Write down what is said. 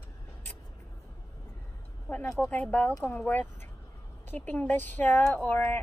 Wa na ko kahibaw kung worth keeping ba siya or.